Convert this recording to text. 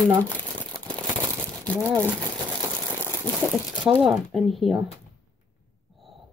Wow. Look at the colour in here.